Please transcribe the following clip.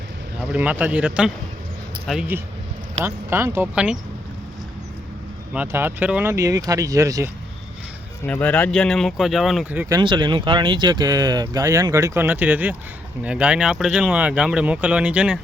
આપણી માતાજી રતન આવી ગઈ. કાં કાં તોફાની માથા હાથ ફેરવા નથી, એવી ખારી ઝેર છે. અને ભાઈ રાજ્યને મૂકવા જવાનું કેન્સલ, એનું કારણ એ છે કે ગાય છે ને ઘડીક વાર નથી રહેતી, ને ગાયને આપણે છે ને આ ગામડે મોકલવાની છે ને.